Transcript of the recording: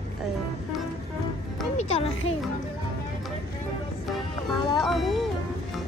เออ ไม่มีจระเข้ มาแล้วออดี้